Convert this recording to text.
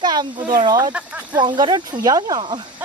干不多少，光搁这出洋相。